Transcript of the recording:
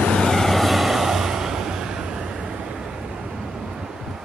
(no speech)